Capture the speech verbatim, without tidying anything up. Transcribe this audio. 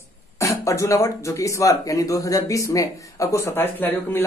Arjun award जो कि इस बार यानी दो हज़ार बीस में आपको सत्ताईस खिलाड़ियों को मिला।